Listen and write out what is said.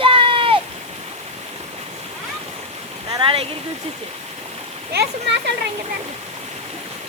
வேற ஆள் எகிரி குதிச்சிச்சு. ஏ, சும்மா சொல்றேன், இங்க தான் இருக்கு.